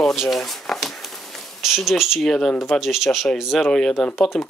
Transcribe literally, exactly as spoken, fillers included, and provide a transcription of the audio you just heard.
Kodzie trzydzieści jeden dwadzieścia sześć zero jeden. Po tym